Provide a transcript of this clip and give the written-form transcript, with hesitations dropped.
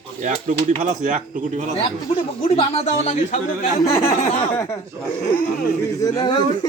একটু গুটি ফালাছে, একটু গুটি ফালাছে। এক গুটি গুটি বানা দেওয়া লাগে সব।